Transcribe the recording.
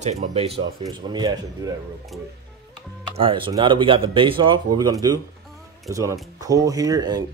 Take my base off here, so let me actually do that real quick. All right, so now that we got the base off, what we're gonna do is we're gonna pull here and